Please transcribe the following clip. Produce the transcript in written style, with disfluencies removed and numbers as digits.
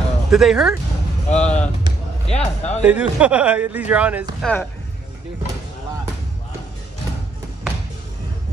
Did they hurt? Yeah. They do. At least you're honest. They do hurt a lot.